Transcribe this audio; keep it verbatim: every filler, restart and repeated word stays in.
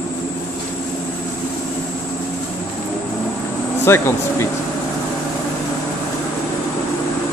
Second speed.